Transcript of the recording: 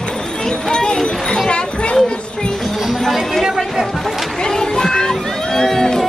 Okay, that Christmas tree. Valentina, right there. Christmas tree.